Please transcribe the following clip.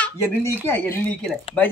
ఇవన్నీ నీకే, ఇవన్నీ నీకేలే. బై.